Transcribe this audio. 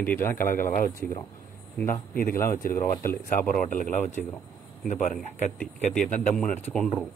தான் கலர் கலராக வச்சுக்கிறோம். இந்தா இதுக்கெல்லாம் வச்சுருக்கிறோம் வட்டல், சாப்பிட்ற வட்டலுக்கெல்லாம் வச்சுக்கிறோம். இந்த பாருங்கள் கத்தி, கத்தி எடுத்தால் டம்முன்னு அடிச்சு கொண்டுருவோம்.